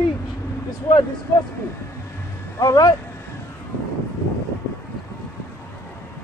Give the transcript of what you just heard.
Preach this word, this gospel. All right?